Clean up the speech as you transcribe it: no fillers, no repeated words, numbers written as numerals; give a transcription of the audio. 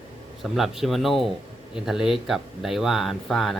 สำหรับ Shimano Antares กับ Daiwa Alpha.